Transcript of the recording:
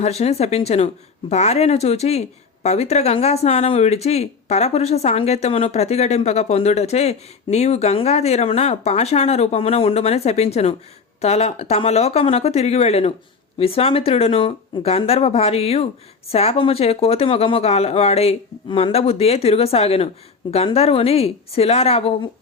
మహర్షిని శపించెను. భార్యను చూచి పవిత్ర గంగా స్నానము విడిచి పరపురుష సాంగత్యమును ప్రతిఘటింపక పొందుటచే నీవు గంగా తీరమున పాషాణ రూపమున ఉండుమని శపించెను. తమ లోకమునకు తిరిగి వెళ్ళెను. విశ్వామిత్రుడును గంధర్వ భార్యయు శాపముచే కోతి మొగము వాడై మందబుద్ధియే తిరుగసాగెను. గంధర్వుని శిలారాము.